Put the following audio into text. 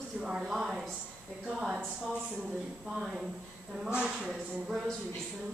Through our lives, the gods, false and divine, the mantras and rosaries, the